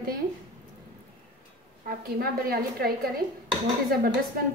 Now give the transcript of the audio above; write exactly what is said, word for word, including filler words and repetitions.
हैं। आप कीमा बिरयानी ट्राई करें, बहुत ही ज़बरदस्त बनती।